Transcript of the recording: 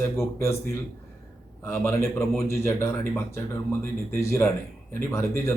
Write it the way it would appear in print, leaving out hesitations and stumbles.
गोगटे असतील, माननीय प्रमोदजी जठार आणि मागच्या टर्ममध्ये नितेशजी राणे यांनी भारतीय जनता.